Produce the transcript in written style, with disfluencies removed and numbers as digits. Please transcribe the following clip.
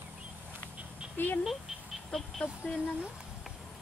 គៀននោះទប់ទប់គៀនហ្នឹង។